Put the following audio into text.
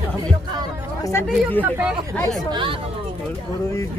Saan na yung kape? Ay, sorry. Puro.